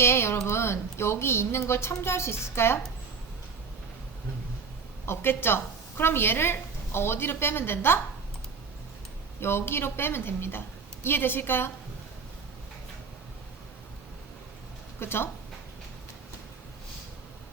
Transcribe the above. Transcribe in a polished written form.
여러분, 여기 있는 걸 참조할 수 있을까요? 없겠죠? 그럼 얘를 어디로 빼면 된다? 여기로 빼면 됩니다. 이해되실까요? 그쵸?